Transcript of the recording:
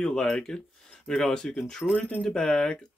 Like it because you can throw it in the bag.